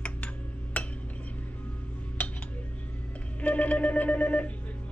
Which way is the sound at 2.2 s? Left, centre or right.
Left.